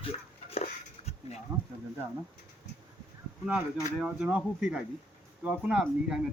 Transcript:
ရအောင်နော်ကျွန်တော်ပြန်ပြအောင်နော်ခုနကလိုကျွန်တော်ခုဖိလိုက်ပြီ။သူကခုနမီးတိုင်းပဲ။